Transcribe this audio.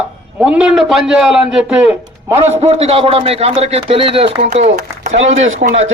ముందుండి పనిచేయాలని చెప్పి మనస్ఫూర్తిగా కూడా మీకు అందరికీ తెలియజేసుకుంటూ సెలవు తీసుకున్నా.